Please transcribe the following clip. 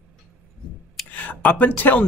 Up until